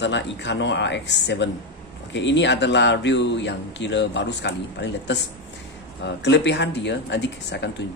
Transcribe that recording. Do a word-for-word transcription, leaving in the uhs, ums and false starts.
Adalah Icano R X tujuh. Okey, ini adalah reel yang kira baru sekali, paling latest. Uh, kelebihan dia nanti saya akan tunjuk.